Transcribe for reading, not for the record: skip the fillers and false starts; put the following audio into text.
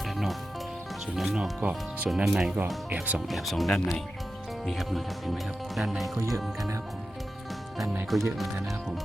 ด้านนอก ส่วนด้านนอกก็ส่วนด้านในก็แอบส่องแอบส่องด้านใน นี่ครับดูครับเห็นไหมครับ ด้านในก็เยอะเหมือนกันนะครับผม ด้านในก็เยอะเหมือนกันนะครับผม